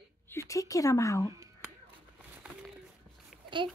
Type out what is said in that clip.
You did get them out.